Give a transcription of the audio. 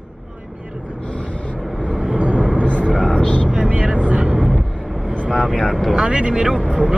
Oj, Mirza. Strašno. Oj, Mirza. Znam ja to. A vidi mi ruku.